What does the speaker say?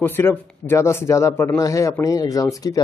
सिर्फ ज़्यादा से ज़्यादा पढ़ना है, अपने एग्जाम्स की।